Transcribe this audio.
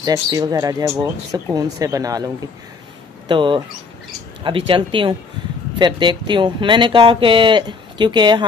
Recipe वगैरह जो है वो सुकून से बना लूँगी। तो अभी चलती हूँ, फिर देखती हूँ। मैंने कहा कि क्योंकि।